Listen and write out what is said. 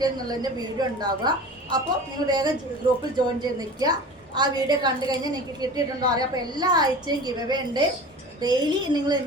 എന്നുള്ളതിന്റെ വീഡിയോ ഉണ്ടാവുക. അപ്പോൾ നിങ്ങൾ വേഗം ഗ്രൂപ്പിൽ ജോയിൻ ചെയ്ത് നിൽക്കുക. ആ വീഡിയോ കണ്ടു കഴിഞ്ഞാൽ നിങ്ങൾക്ക് കിട്ടിയിട്ടുണ്ടോ അറിയാം. അപ്പോൾ എല്ലാ ആഴ്ചയും ഗിവ് അവേ ഉണ്ട്. ഡെയിലി നിങ്ങൾ.